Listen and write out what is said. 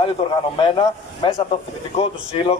Οργανωμένα μέσα από το φοιτητικό του σύλλογο.